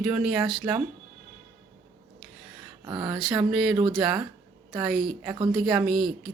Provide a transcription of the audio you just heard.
Video নিয়ে আসলাম। সামনে রোজা, তাই এখন থেকে আমি।